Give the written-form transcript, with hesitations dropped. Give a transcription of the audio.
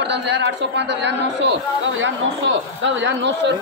10,800, 5, 10,900, 10,900, 10,900।